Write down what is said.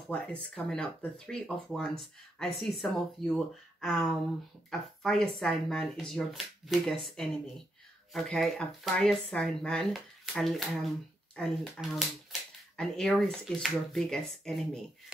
What is coming up? The Three of Wands. I see some of you, a fire sign man is your biggest enemy. Okay, a fire sign man and an Aries is your biggest enemy.